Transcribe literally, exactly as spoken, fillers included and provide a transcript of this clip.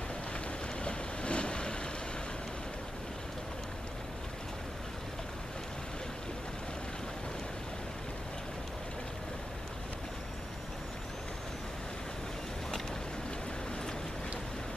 (no speech)